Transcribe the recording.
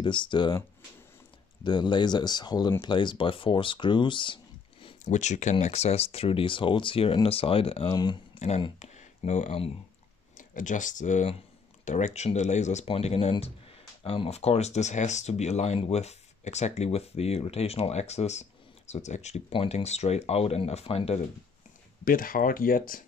This the laser is held in place by 4 screws, which you can access through these holes here in the side, and then adjust the direction the laser is pointing in. And of course, this has to be aligned with exactly with the rotational axis, so it's actually pointing straight out, and I find that a bit hard yet.